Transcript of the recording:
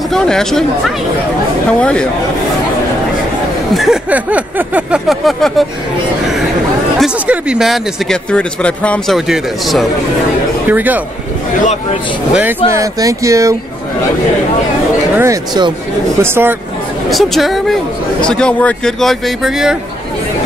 How's it going, Ashley? Hi. How are you? This is going to be madness to get through this, but I promise I would do this. So here we go. Good luck, Rich. Thanks, man. Thank you. All right, so let's start. What's up, Jeremy? How's it going? We're at Good Life Vapor here.